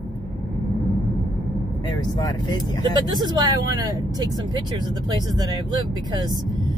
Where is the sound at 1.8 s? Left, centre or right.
Centre.